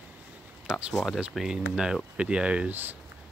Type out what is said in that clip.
That's why there's been no videos.